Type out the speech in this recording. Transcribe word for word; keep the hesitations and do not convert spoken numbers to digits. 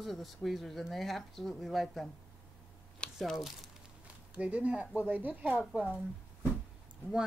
Are the squeezers, and they absolutely like them. So they didn't have, well, they did have um, one.